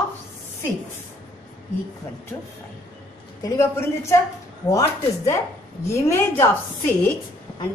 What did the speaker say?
Of 6 equal to 5. தெளிவா புரிஞ்சுச்சா? What is the image of 6 and